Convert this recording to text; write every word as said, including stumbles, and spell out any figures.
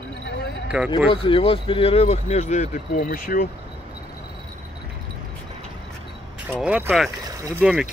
Какой... И вот, и вот в перерывах между этой помощью. Вот так, в домике.